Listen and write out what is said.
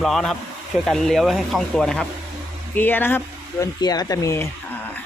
ล้อนะครับ ช่วยกันเลี้ยวให้คล่องตัวนะครับ เกียร์นะครับเรือนเกียร์ก็จะมี